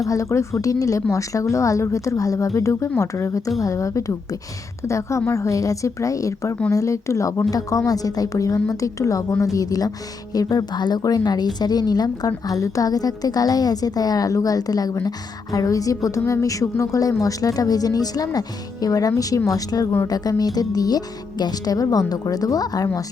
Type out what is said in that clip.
ভালো করে ফুটিয়ে নিলে মশলাগুলো আলুর ভেতর ভালোভাবে ঢুকবে, মটরের ভেতর ভালোভাবে ঢুকবে। তো দেখো আমার হয়ে গেছে প্রায়। এরপর মনে হলো একটু লবণটা কম আছে, তাই পরিমাণ মতো একটু লবণও দিয়ে দিলাম। এরপর ভালো করে নাড়িয়ে চাড়িয়ে নিলাম, কারণ আলু তো আগে থাকতে গালাই আছে, তাই আর আলু গালতে লাগবে না। আর ওই যে প্রথমে আমি শুকনো খোলায় মশলাটা ভেজে নিয়েছিলাম না, এবার আমি সেই মশলার গুঁড়োটাকে আমি এতে দিয়ে গ্যাসটা এবার বন্ধ করে দেবো। আর মশলা।